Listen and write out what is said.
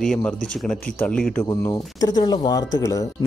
മർദ്ദിച്ച് കിണറ്റിൽ തള്ളിയിട്ട് കൊന്നു. ഇത്തരത്തിലുള്ള വാർത്തകൾ.